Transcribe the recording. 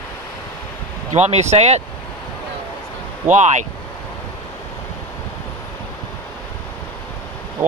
Do you want me to say it? Why?